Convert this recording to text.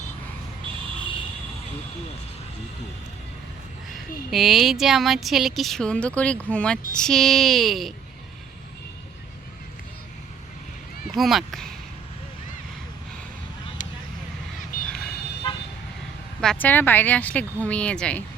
এই যে আমার ছেলে কি সুন্দর করে ঘুমাচ্ছে, ঘুমাক। বাচ্চারা বাইরে আসলে ঘুমিয়ে যায়।